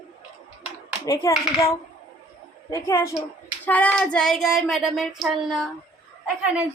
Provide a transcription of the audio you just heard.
রেখে আসো, যাও রেখে আসো। সারা জায়গায় ম্যাডামের খেলনা এখানে।